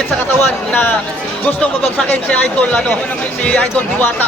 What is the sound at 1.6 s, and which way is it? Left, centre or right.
Speech, left.